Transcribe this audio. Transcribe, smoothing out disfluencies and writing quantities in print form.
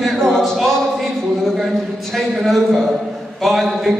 Networks are the people who are going to be taken over by the big